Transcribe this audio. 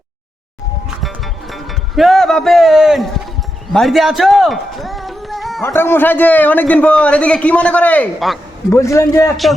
এ বাপেন, বাড়িতে আছো? ঘটক মশাই যে অনেকদিন পর এদিকে কি মনে করে? বলছিলাম যে একটা।